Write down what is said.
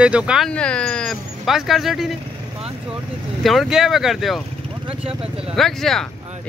दुकान बस कर सटी ने? दुकान छोड़ दी। ते हुन के करदे हो? हुन रिक्शा पे चला। रिक्शा?